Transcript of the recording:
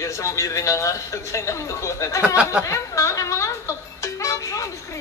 Biar dia nggak ngantuk, saya ngantuk banget. Emang ngantuk. Kan aku semua habis kerja.